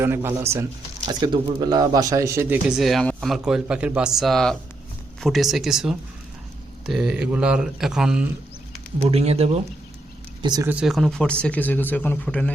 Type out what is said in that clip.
অনেক ভালো আছেন। আজকে দুপুরবেলা বাসায় এসে দেখে যে আমার কোয়েল পাখির বাচ্চা ফুটেছে কিছু। তো এগুলার এখন বোর্ডিংয়ে দেব। কিছু কিছু এখনো ফুটছে, কিছু কিছু এখনো ফোটে নাই।